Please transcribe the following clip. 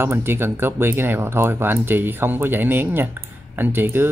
Mình chỉ cần copy cái này vào thôi và anh chị không có giải nén nha. Anh chị cứ.